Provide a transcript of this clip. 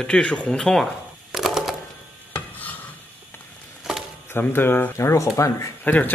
这是红葱啊，咱们的羊肉好伴侣，来点酱。